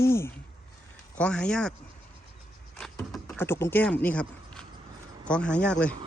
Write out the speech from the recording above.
ของหายาก กระจกตรงแก้มนี่ครับ ของหายากเลย